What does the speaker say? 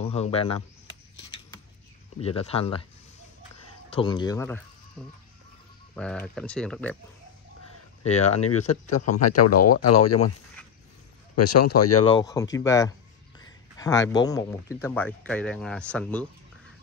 Hơn 3 năm. Bây giờ đã thành rồi, thuần nhuyễn hết rồi và cảnh sen rất đẹp. Thì anh em yêu thích tác phẩm hai châu đổ alo cho mình về số điện thoại Zalo 093 241 1987. Cây đang xanh mướt.